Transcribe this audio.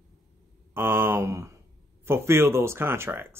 fulfill those contracts.